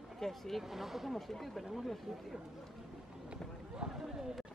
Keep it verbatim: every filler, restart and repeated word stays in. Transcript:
Que sí, que no cogemos sitio, tenemos los sitios.